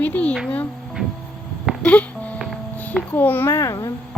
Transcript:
วิตได้อีกนะครับ ขี้โกงมากครับ